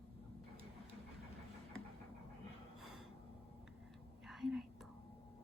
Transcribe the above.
이 하이라이터.